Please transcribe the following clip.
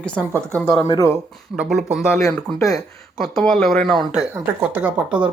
కిసాన్ పథకం ద్వారా మీరు డబ్బులు పొందాలి అనుకుంటే కొత్త వాళ్ళు ఎవరైనా ఉంటే, అంటే కొత్తగా పట్టాదారు.